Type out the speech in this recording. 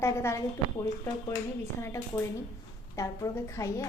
তার আগে একটু পরিষ্কার করে নিই, বিছানাটা করে নিই, তারপর ওকে খাইয়ে।